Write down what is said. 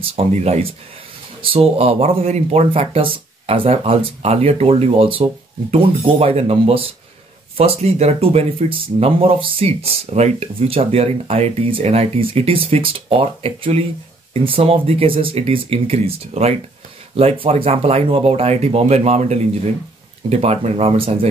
On the rise. So one of the very important factors, as I've earlier told you also, don't go by the numbers. Firstly, there are two benefits: number of seats, right, which are there in IITs, NITs, it is fixed, or actually in some of the cases it is increased, right? Like for example, I know about IIT Bombay Environmental Engineering Department, Environment Science and